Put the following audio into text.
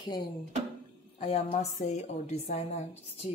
Ayamase or designer stew.